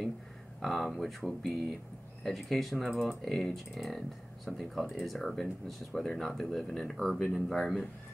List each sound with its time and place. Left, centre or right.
0.6 s speech: centre